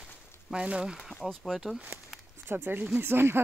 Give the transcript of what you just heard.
Meine Ausbeute ist tatsächlich nicht sonderlich.